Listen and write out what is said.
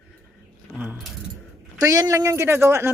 So yan lang yung ginagawa.